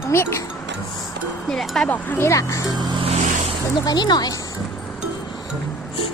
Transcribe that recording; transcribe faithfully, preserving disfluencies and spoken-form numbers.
ตรงนี้ นี่แหละไปบอกทางนี้แหละ เดินลงไปนิดหน่อย